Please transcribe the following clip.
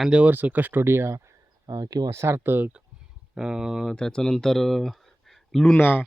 कांद्यावरचं Custodia किंवा सार्थक, त्याच्यानंतर Luna.